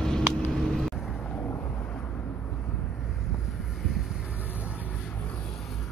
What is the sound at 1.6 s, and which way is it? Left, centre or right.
Vehicle, centre.